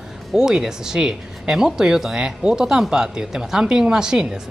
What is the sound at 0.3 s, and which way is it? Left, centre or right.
Speech, centre.